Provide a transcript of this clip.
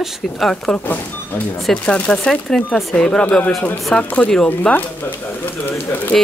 Ah, eccolo qua. 76,36, però abbiamo preso un sacco di roba. E